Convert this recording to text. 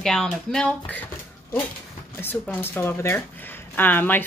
Gallon of milk. Oh, my soup almost fell over there. My